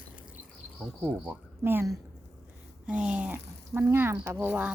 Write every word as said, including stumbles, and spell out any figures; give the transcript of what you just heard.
ของคู่บ่ แม่นอันนี้มันงามค่ะเพราะว่า